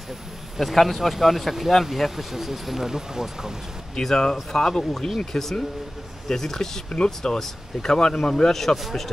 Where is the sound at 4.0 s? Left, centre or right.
Left.